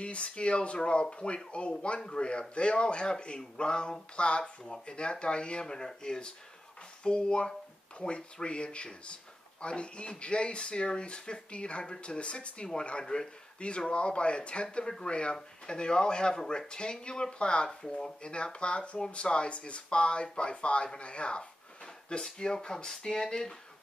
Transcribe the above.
These scales are all 0.01 gram. They all have a round platform, and that diameter is 4.3 inches. On the EJ series, 1500 to the 6100, these are all by a tenth of a gram, and they all have a rectangular platform, and that platform size is 5 by 5.5. The scale comes standard.